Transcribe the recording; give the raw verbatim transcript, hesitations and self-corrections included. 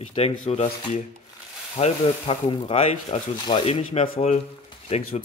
Ich denke so, dass die halbe Packung reicht, also es war eh nicht mehr voll. Ich denke so.